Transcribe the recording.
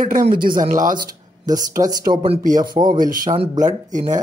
Atrium which is enlarged, the stretched open PFO will shunt blood in a